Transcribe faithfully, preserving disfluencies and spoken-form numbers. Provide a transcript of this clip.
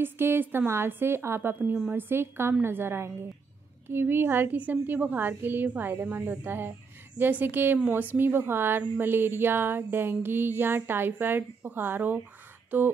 इसके इस्तेमाल से आप अपनी उम्र से कम नज़र आएंगे। कीवी हर किस्म के बुखार के लिए फ़ायदेमंद होता है, जैसे कि मौसमी बुखार, मलेरिया, डेंगू या टाइफाइड बुखार हो तो।